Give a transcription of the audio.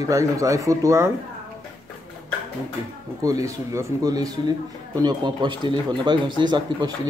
Pa egzanp, sa e foto a, wi. Ok, ou kole sou li, ou fin kole sou li, kounye a ou pran pòch telefòn nan. Pa egzanp, se sa ki te pòch telefòn.